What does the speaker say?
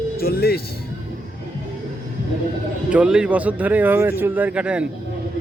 40। 40 বছর ধরে এভাবে চুল দাড়ি কাটেন?